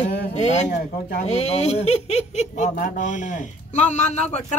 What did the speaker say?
សម្ដែងឲ្យកូនចៅមើលម្ដងមើលមកម៉ាដងហ្នឹងហើយ មកម៉ាដងគាត់។